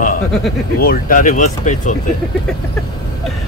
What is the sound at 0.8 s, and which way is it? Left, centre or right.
Speech, left.